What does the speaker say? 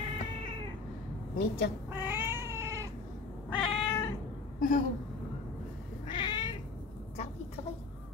みーちゃん。かわいいかわいい。